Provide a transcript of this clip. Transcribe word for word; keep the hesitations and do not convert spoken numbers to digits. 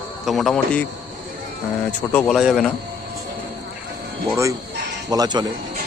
তো মোটামুটি ছোট বলা যাবে না, বড়ই বলা চলে।